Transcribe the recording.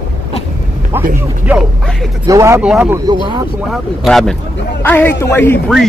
Yo, I hate to Yo, what happened? What happened? Yo, what happened? What happened? What happened? I hate the way he breathes.